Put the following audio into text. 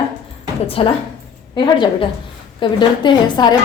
तर चला, हे हट जा बेटा, कभी डरते हैं सारे.